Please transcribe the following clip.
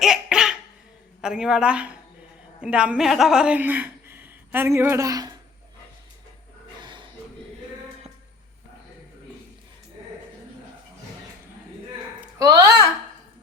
ഇറങ്ങി വാടാ, എന്റെ അമ്മയാടാ പറയുന്ന, ഇറങ്ങി വാടാ. ഓ.